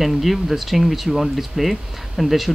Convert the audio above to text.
Can give the string which you want to display, and there should